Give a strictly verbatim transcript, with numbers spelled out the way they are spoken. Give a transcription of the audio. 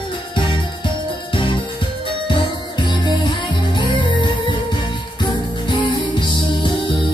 오 그대 아름다운 꽃당신.